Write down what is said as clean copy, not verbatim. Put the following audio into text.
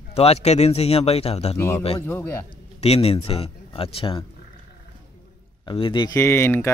तो आज कै दिन से यहाँ बैठा धरनवा पे? रोज हो गया। 3 दिन से। अच्छा, अब ये देखिए इनका।